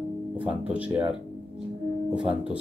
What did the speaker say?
o fantochear, o.